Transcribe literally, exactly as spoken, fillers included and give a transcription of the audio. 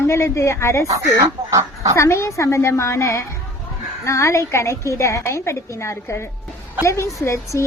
தங்களது அரசு சமய சம்பந்தமான நாளை கணக்கிட பயன்படுத்தினார்கள். நிலவின் சுழற்சி.